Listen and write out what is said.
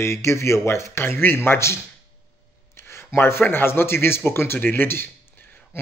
Gave you a wife. Can you imagine? My friend has not even spoken to the lady.